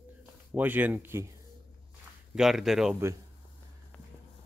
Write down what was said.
Łazienki, garderoby.